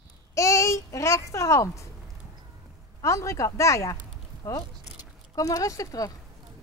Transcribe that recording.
E, rechterhand. Andere kant, daar ja. Oh. Kom maar rustig terug.